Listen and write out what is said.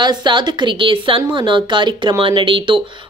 ಸಾಧಕರಿಗೆ ಸನ್ಮಾನ ಕಾರ್ಯಕ್ರಮ ನಡೆಯಿತು.